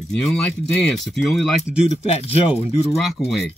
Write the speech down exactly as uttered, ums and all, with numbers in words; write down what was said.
If you don't like to dance, if you only like to do the Fat Joe and do the Rockaway.